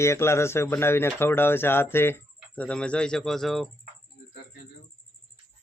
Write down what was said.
એકલા રસોઈ બનાવીને ખવડાવે છે હાથે, તો તમે જોઈ શકો છો.